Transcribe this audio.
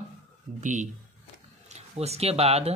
B. उसके बाद।